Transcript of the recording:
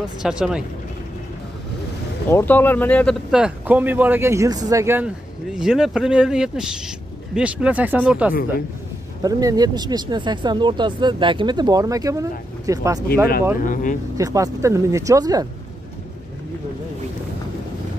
Charchamang. O'rtoqlar, mana yerda bitta kombi bor ekan, yilsiz ekan. Yili примерно 75 bilan 80 o'rtasida. Примерно 75 bilan 80 o'rtasida. Dokumenti bormi aka buni? Texpasportlari bormi? Texpasportda nima necha yozgan?